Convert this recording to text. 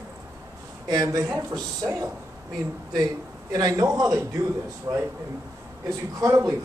And they had it for sale. I mean, and I know how they do this, right? And it's incredibly